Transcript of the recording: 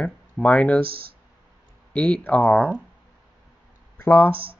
Minus 8r plus